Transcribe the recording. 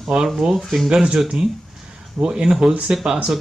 और वो फिंगर्स जो थी वो इन होल्स से पास होकर।